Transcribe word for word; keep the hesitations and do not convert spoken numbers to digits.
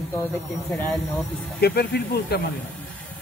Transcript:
De quién será el nuevo fiscal. ¿Qué perfil busca, Mariana?